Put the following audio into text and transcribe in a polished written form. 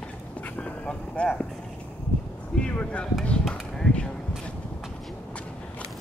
Welcome back. Hey, Kevin.